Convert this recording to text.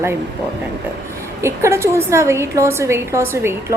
Important. ఎక్కడ చూసినా weight loss, weight loss, weight.